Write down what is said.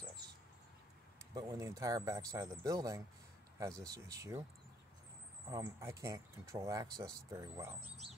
But when the entire backside of the building has this issue, I can't control access very well.